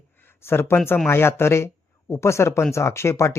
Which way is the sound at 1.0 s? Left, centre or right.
Left.